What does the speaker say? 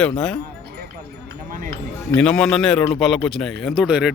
అవునా? నిన్న మొన్ననే రెండు పళ్ళకు వచ్చినాయి. ఎంత ఉంటాయి రేట్?